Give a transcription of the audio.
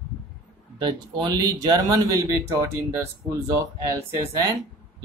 The only German will be taught in the schools of Alsace and